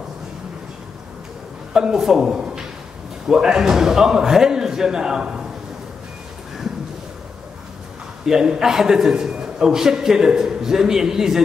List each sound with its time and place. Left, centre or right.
1.7 s a man's voice: centre
8.3 s a man's voice: centre